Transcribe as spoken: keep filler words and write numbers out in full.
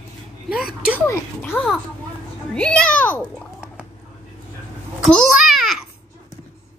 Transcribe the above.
No, do it! No! No! Class!